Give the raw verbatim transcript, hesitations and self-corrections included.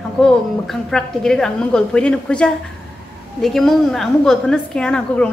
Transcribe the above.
Angko mikkang prak digire angmung golpoide nukkuja. Degimung angmung golpona skengan angko.